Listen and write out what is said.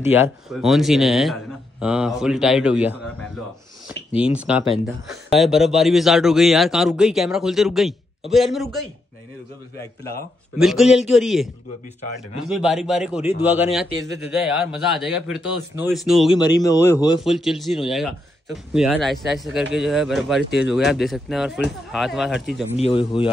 यार on scene है। हाँ फुल टाइट हो गया। जीन्स कहाँ पहनता भाई। बर्फबारी भी स्टार्ट हो गई यार। कहाँ रुक गई? कैमरा खोलते रुक गई। अबे यार मैं रुक गई। नहीं रुक, बिल्कुल पे लगाओ, बिल्कुल हल्की हो रही है, अभी स्टार्ट है ना, बिल्कुल बारीक बारीक हो रही है। दुआ करें यार तेज तेज जाए यार, मजा आ जाएगा फिर तो। स्नो स्नो होगी मरी में, होए होए full chill scene हो जाएगा। तो यार आहिस्ता आहिस्ता करके जो है बर्फबारी तेज हो गया, आप देख सकते हैं। और फुल हाथ वाथ हर चीज़ जम रही हो यार।